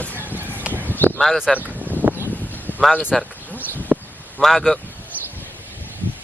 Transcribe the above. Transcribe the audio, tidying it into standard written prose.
माग सारखं, माग सारखं, माग.